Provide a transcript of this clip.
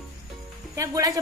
त्या गुळाच्या.